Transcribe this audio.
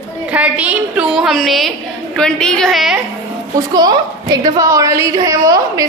13 to हमने 20 जो है उसको एक दफ़ा ऑरली जो है वो।